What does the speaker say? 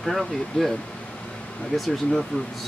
Apparently it did. I guess there's enough